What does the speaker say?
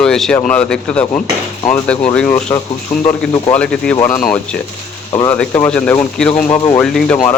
রয়েছে, আপনারা দেখতে থাকুন। আমাদের দেখুন রিং রোস্টার খুব সুন্দর কিন্তু কোয়ালিটি দিয়ে বানানো হচ্ছে। আপনারা দেখতে পাচ্ছেন, দেখুন কীরকমভাবে ওয়েল্ডিংটা মারা।